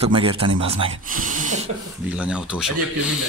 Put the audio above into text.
Megérteni, bazd meg. Villanyautósok. Egyébként minden.